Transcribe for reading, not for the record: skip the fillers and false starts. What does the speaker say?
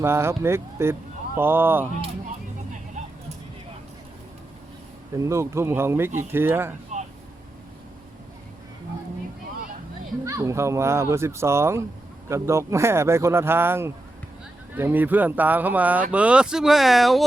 มาครับมิกติดปอ เป็นลูกทุ่มของมิกอีกทีฮะ ทุ่มเข้ามาเบอร์12กระดกแม่ไปคนละทาง ยังมีเพื่อนตามเข้ามาเบอร์10แม่โอ้